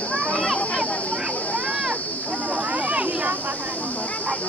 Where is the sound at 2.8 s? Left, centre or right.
Right.